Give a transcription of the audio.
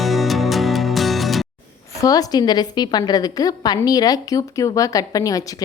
First இந்த recipe பண்ணுறதுக்கு பன்னீரை க்யூப் க்யூபாக கட் பண்ணி வச்சுக்கலாம்.